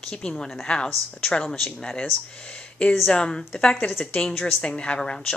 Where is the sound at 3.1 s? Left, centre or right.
Centre.